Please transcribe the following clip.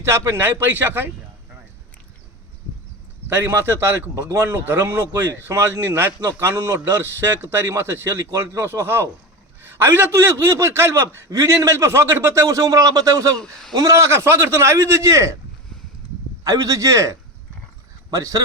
આપે ન્યાય પૈસા ખાય. તારી માથે તારે ભગવાનનો, ધર્મનો, કોઈ સમાજની નાતનો, કાનૂનનો ડર છે કે તારી માથે છેલ્લી ક્વોલિટીનો સ્વભાવ આવી જા. તું કાલ બાપ વીડિયો મારી પાસે સોગઠ બતાવ્યું છે, ઉમરાળા બતાવ્યું છે, ઉમરાળા કા સોગઠ તને આવી જજે, આવી જજે. મારી.